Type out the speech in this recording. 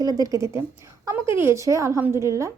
ছেলেদেরকে দিতে। আমাকে দিয়েছে, আলহামদুলিল্লাহ।